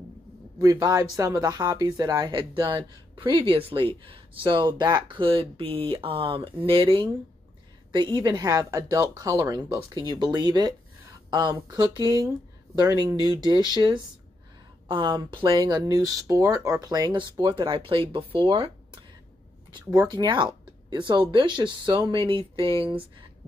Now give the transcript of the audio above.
Revive some of the hobbies that I had done previously. So that could be knitting. They even have adult coloring books. Can you believe it? Cooking, learning new dishes, playing a new sport or playing a sport that I played before, working out. So there's just so many things.